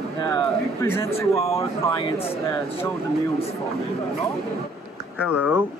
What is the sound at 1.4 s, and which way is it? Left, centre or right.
Speech, left.